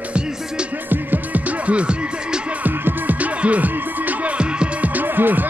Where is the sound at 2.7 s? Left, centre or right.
Right.